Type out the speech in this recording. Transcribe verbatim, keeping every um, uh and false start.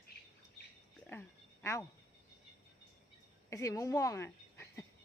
เอ้า ไอ้สีม่วงๆอ่ะ